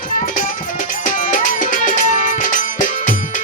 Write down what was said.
(no speech)